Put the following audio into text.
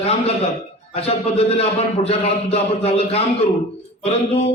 काम करतात. अशाच पद्धतीने आपण पुढच्या काळात सुद्धा आपण चांगलं काम करू, परंतु.